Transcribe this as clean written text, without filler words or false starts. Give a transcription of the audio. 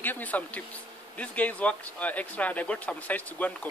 Give me some tips. These guys worked extra hard. I got some sites to go and